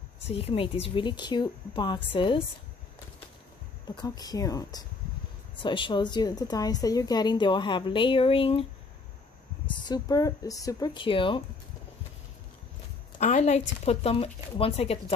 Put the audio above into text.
So you can make these really cute boxes. Look how cute. So it shows you the dies that you're getting. They all have layering. Super, super cute. I like to put them, once I get the